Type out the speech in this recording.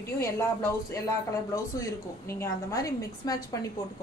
எல்லா ப்ளவுஸ், எல்லா கலர் ப்ளவுஸும் இருக்கும். நீங்கள் அந்த மாதிரி மிக்ஸ் மேட்ச் பண்ணி போட்டுக்கோங்க.